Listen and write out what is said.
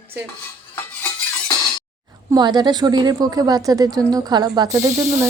ময়দাটা শরীরের পক্ষে বাচ্চাদের জন্য খারাপ, বাচ্চাদের জন্য নয়।